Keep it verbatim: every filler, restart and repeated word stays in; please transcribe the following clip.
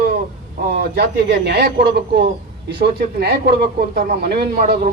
ಆ, ಜಾತಿಗೆ ನ್ಯಾಯ ಕೊಡಬೇಕು, ಈ ಶೋಷಿತ ನ್ಯಾಯ ಕೊಡಬೇಕು ಅಂತ ನಾವು ಮನವಿಯನ್ನು ಮಾಡೋದ್ರ.